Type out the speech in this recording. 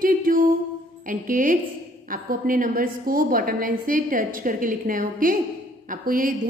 52. And kids, आपको अपने numbers को बॉटम लाइन से टच करके लिखना है, ओके? आपको ये।